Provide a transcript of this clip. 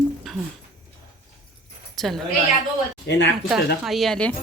चला. हे नाक पुसतं. आई आले.